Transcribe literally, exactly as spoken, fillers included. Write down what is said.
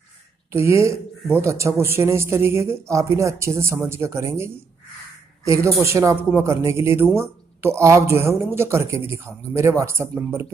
तो ये बहुत अच्छा क्वेश्चन है इस तरीके के, आप इन्हें अच्छे से समझ के करेंगे जी। एक दो क्वेश्चन आपको मैं करने के लिए दूंगा, तो आप जो है उन्हें मुझे करके भी दिखाऊंगे मेरे व्हाट्सएप नंबर पे।